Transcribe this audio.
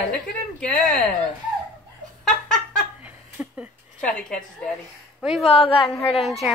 Look at him go. He's trying to catch his daddy. We've all gotten hurt on a trampoline.